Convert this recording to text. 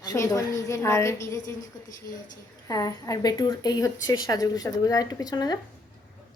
আমি এখন নিজের লকেট নিজে চেঞ্জ করতে শিখেছি। হ্যাঁ, আর বেটুর এই হচ্ছে সাজুগুজু। সাজুগুজু। আর একটু পিছনে যা।